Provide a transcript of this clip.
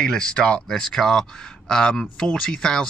Keyless start this car, 40,000.